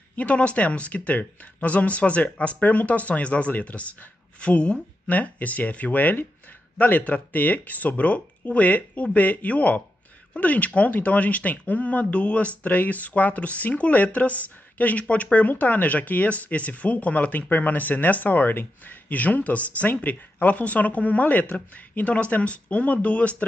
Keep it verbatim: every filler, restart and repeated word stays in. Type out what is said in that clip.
Então, nós temos que ter, nós vamos fazer as permutações das letras full, né? Esse F e o L, da letra T, que sobrou, o E, o B e o O. Quando a gente conta, então, a gente tem uma, duas, três, quatro, cinco letras que a gente pode permutar, né? Já que esse full, como ela tem que permanecer nessa ordem e juntas, sempre, ela funciona como uma letra. Então, nós temos uma, duas, três,